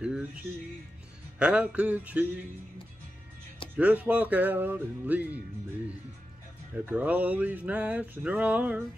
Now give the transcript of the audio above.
Could she, how could she just walk out and leave me after all these nights in her arms?